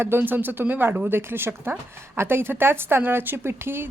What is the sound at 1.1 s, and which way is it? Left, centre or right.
A woman's voice, right.